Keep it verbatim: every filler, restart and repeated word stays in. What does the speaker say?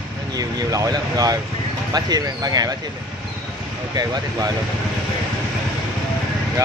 Nó nhiều nhiều loại lắm. Rồi bá sim này, ba ngày bá sim này. Ok, quá tuyệt vời luôn.